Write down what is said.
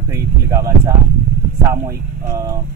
येथील गावाचा सामूहिक.